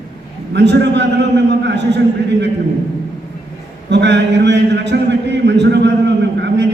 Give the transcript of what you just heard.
మన్సూరాబాద్లో మేము ఒక association building కట్టినాము. ఒక 25 లక్షలు పెట్టి మన్సూరాబాద్లో మేము కామినేని.